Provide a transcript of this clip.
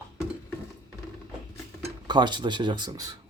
karşılaşacaksınız.